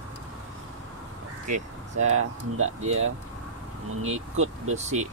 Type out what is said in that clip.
Okey, saya hendak dia mengikut besi.